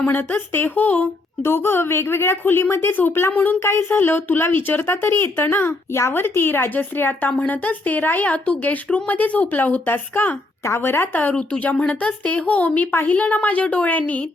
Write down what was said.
म्हणत असते, हो, दोघं वेगवेगळ्या खोलीमध्ये झोपला म्हणून काय झालं, तुला विचारता तरी येतं ना. यावरती राजश्री आता म्हणत असते, राया तू गेस्ट रूम मध्ये झोपला होतास का? त्यावर आता ऋतुजा म्हणत असते, हो, मी पाहिलं ना माझ्या डोळ्यांनी.